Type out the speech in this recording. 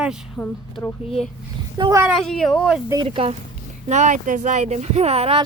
Вон трохи є. Ну, в гаражі є ось дирка. Давайте зайдемо в гараж.